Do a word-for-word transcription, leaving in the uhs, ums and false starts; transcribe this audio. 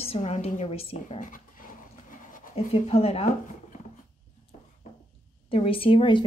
Surrounding your receiver. If you pull it out, the receiver is